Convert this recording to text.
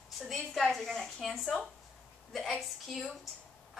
So these guys are going to cancel. The x cubed.